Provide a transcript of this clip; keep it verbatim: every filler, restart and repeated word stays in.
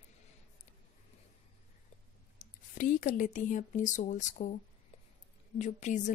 Free कर लेती हैं अपनी सोल्स को जो प्रिजन।